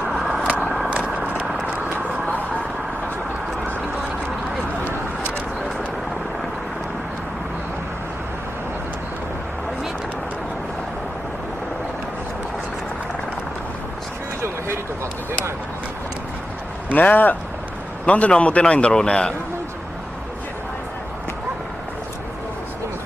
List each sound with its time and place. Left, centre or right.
0.1 s vehicle: centre
0.6 s vehicle: centre
0.8 s vehicle: right
16.9 s a man's voice: left